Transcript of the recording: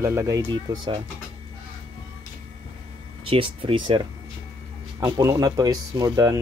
Lalagay dito sa chest freezer. Ang puno na to is more than